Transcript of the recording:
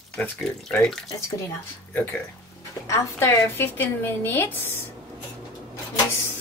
That's good, right? That's good enough. Okay. After 15 minutes, we